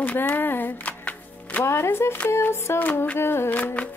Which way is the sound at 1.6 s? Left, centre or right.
Left.